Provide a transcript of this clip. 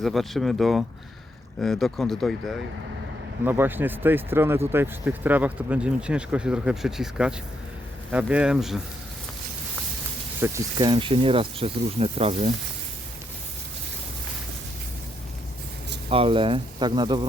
Zobaczymy dokąd dojdę. No właśnie z tej strony tutaj przy tych trawach to będzie mi ciężko się trochę przeciskać. Ja wiem, że przeciskałem się nieraz przez różne trawy, ale tak na dobrą